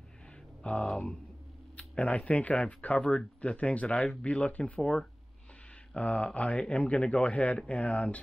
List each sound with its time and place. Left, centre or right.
0.7 s speech: left
5.9 s speech: left